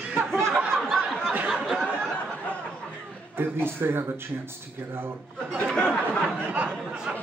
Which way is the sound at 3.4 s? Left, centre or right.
Right.